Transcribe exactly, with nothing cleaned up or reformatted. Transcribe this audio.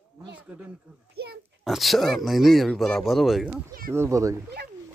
अच्छा नहीं नहीं, अभी बराबर होएगा, किधर भरेगा।